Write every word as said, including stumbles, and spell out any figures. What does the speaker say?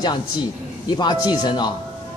这样记，你把它记成哦。